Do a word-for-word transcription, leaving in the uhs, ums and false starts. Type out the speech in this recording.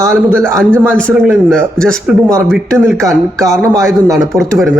നാല് മുതൽ അഞ്ച് മത്സരങ്ങളിൽ നിന്ന് ജസ്പ്രീത് ബുംറ വിട്ടുനിൽക്കാൻ കാരണമായതെന്നാണ് പുറത്തുവരുന്നത്.